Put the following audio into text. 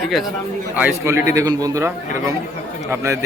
ঠিক আছে, আইস কোয়ালিটি দেখুন বন্ধুরা, এরকম আপনাদের।